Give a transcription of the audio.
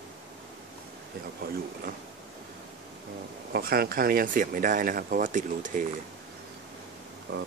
เอาพออยู่เนาะ เพราะข้างนี้ยังเสียบไม่ได้นะครับ เพราะว่าติดรูเท ก็